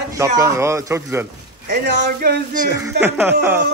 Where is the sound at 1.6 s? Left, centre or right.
Right.